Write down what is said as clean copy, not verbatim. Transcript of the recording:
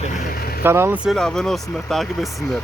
Kanalını söyle, abone olsunlar, takip etsinler.